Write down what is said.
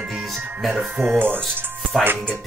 These metaphors, fighting a